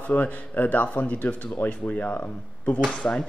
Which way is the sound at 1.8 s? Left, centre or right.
Left.